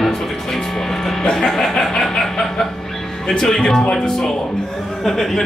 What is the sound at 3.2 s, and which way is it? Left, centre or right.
Speech, centre.